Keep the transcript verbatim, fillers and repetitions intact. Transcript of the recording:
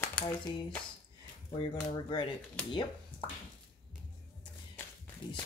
Pisces, or you're gonna regret it. Yep. Be